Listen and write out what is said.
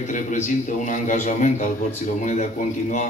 Reprezintă un angajament al părții române de a continua.